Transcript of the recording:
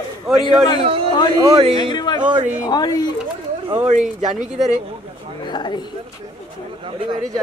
Ori Ori Ori Ori Ori Ori. Janhvi किधर है? Ori, where is?